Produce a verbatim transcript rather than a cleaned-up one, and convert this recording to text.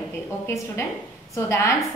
Okay student, so the answer.